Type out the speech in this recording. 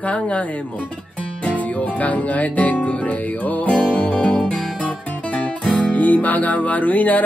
考えも一応考えてくれよ。今が悪いなら。